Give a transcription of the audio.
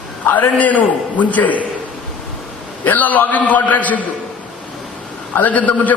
ಅರಣ್ಯನು ಮುಂಚೆ ಎಲ್ಲ logging contracts ಇದ್ದು, ಅದಕ್ಕಿಂತ ಮುಂಚೆ.